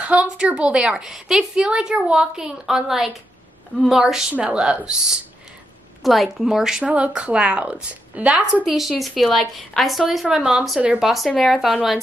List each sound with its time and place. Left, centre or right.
0.0 s a woman's voice: centre
6.0 s a woman's voice: centre
6.8 s a woman's voice: centre
8.6 s a woman's voice: centre
10.2 s a woman's voice: centre
11.1 s a woman's voice: centre